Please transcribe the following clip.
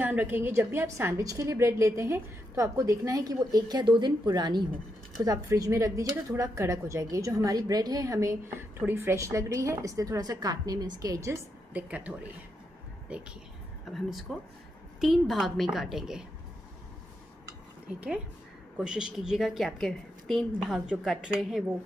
ध्यान रखेंगे, जब भी आप सैंडविच के लिए ब्रेड लेते हैं तो आपको देखना है कि वो 1 या 2 दिन पुरानी हो, तो आप फ्रिज में रख दीजिए तो थोड़ा कड़क हो जाएगी। जो हमारी ब्रेड है हमें थोड़ी फ्रेश लग रही है, इसलिए थोड़ा सा काटने में इसके एजेस दिक्कत हो रही है। देखिए अब हम इसको 3 भाग में काटेंगे, ठीक है। कोशिश कीजिएगा कि आपके 3 भाग जो कट रहे हैं वो।